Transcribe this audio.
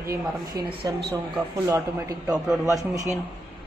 ये हमारा मशीन है सैमसंग का full automatic top load washing machine।